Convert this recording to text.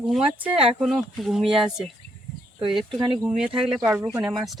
ঘুমাচ্ছে, এখনো ঘুমিয়ে আছে, তো একটুখানি ঘুমিয়ে থাকলে পারবো ওখানে মাছটা।